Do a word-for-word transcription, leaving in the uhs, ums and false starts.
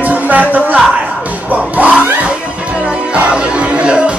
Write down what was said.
Fact of life. Hallelujah.